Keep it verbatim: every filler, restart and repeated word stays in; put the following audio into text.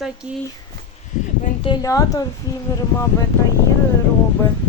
Такий вентилятор фірма Бетаїр робить.